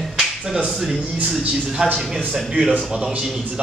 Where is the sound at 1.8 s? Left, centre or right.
Right.